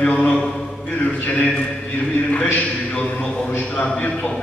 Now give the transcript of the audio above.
Milyonluk bir ülkenin 20-25 milyonunu oluşturan bir toplum.